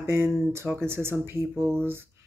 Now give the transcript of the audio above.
I've been talking to some peoples.